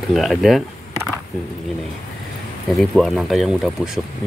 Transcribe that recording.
Nggak ada. Ini. Jadi buah nangka yang udah busuk.